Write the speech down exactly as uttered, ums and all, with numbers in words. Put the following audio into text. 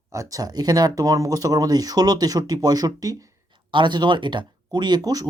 আচ্ছা, এখানে আর তোমার মুখস্থ করার মধ্যে ষোলো তেষট্টি পঁয়ষট্টি, আর আছে তোমার এটা কুড়ি একুশ।